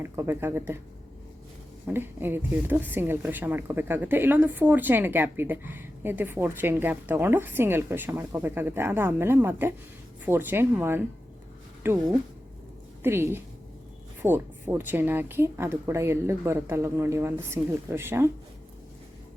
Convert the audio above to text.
ಮಾಡ್ಕೋಬೇಕಾಗುತ್ತೆ. ನೋಡಿ, ಈ ರೀತಿ ಹಿಡಿದು ಸಿಂಗಲ್ ಕ್ರೋಶ ಮಾಡ್ಕೋಬೇಕಾಗುತ್ತೆ. ಇಲ್ಲೊಂದು four chain gap ಇದೆ. ಈ ರೀತಿ four chain gap ತೊಗೊಂಡು ಸಿಂಗಲ್ ಕ್ರೋಶ ಮಾಡ್ಕೋಬೇಕಾಗುತ್ತೆ. ಅದಾದಮೇಲೆ ಮತ್ತೆ four chain, 1, 2, 3, 4, four chain ಹಾಕಿ ಅದು ಕೂಡ ಎಲ್ಲಿಗೆ ಬರುತ್ತಲ್ಲ ನೋಡಿ, ಒಂದು ಸಿಂಗಲ್ ಕ್ರೋಶ.